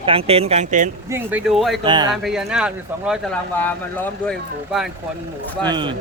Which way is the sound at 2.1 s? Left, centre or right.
Centre.